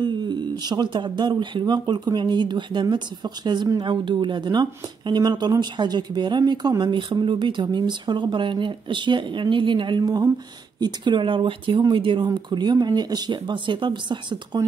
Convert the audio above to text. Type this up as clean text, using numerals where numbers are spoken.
الشغل تاع الدار والحلوه نقول لكم يعني يد وحده ما تصفقش، لازم نعودوا ولادنا، يعني ما نعطولهمش حاجة كبيرة، mais quand même يخملوا بيتهم، يمسحوا الغبرة، يعني أشياء يعني اللي نعلموهم يتكلوا على رواحتهم ويديروهم كل يوم، يعني أشياء بسيطة بصح صدقوني.